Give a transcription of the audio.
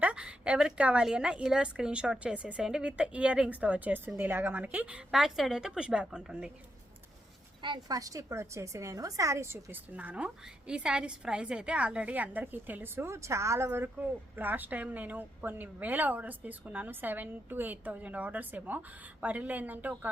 ఎవరికి కావాలి అన్నా ఇలా స్క్రీన్ షాట్ చేసేసేయండి. విత్ ఇయర్ రింగ్స్తో వచ్చేస్తుంది ఇలాగా మనకి. బ్యాక్ సైడ్ అయితే పుష్ బ్యాక్ ఉంటుంది. అండ్ ఫస్ట్ ఇప్పుడు వచ్చేసి నేను శారీస్ చూపిస్తున్నాను. ఈ శారీస్ ప్రైస్ అయితే ఆల్రెడీ అందరికీ తెలుసు. చాలా వరకు లాస్ట్ టైం నేను కొన్ని వేల ఆర్డర్స్ తీసుకున్నాను, 7,000 to 8,000 orders ఏమో. వాటిల్లో ఏంటంటే ఒక